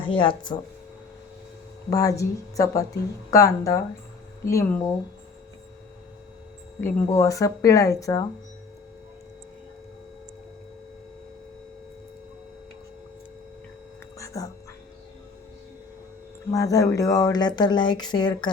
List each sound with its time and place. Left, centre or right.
0.0 s speech: left
1.9 s speech: centre
6.8 s speech: centre
14.2 s a sound: centre
16.5 s speech: centre